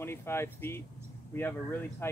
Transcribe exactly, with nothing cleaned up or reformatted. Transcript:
twenty-five feet. We have a really tight